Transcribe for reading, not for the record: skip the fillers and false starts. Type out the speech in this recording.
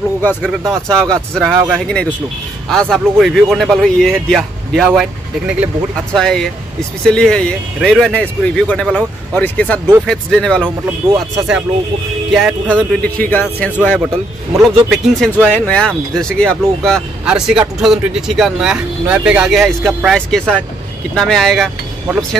लोगों का आशा करता हूँ अच्छा होगा, अच्छे से रहा होगा, है कि नहीं दोस्तों। आज आप लोगों को रिव्यू करने वाला हूँ, ये है दिया वाइन, देखने के लिए बहुत अच्छा है, ये स्पेशली है, ये रेड वाइन है, इसको रिव्यू करने वाला हूँ। और इसके साथ दो फैट्स देने वाला हूँ, मतलब दो अच्छा से आप लोगों को क्या है 2023 का सेंस हुआ है बोतल, मतलब जो पैकिंग सेंस हुआ है नया, जैसे कि आप लोगों का RC का 2023 का नया नया पैक आ गया है, इसका प्राइस कैसा कितना में आएगा, मतलब।